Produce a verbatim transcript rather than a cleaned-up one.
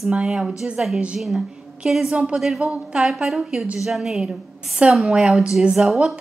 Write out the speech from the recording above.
Ismael diz a Regina que eles vão poder voltar para o Rio de Janeiro. Samuel diz ao